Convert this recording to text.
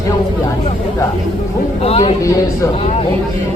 세운 게 아닙니다. 중국에 비해서.